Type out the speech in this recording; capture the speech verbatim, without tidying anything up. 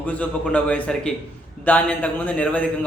మొగ్గు చూపకుండా పోయేసరికి దాన్ని ఇంతకుముందు నిరవధికంగా.